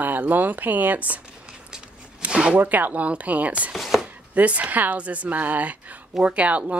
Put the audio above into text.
My long pants, my workout long pants. This houses my workout long.